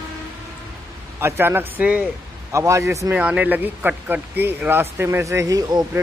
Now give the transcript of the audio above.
अचानक से आवाज़ इसमें आने लगी कट कट की। रास्ते में से ही।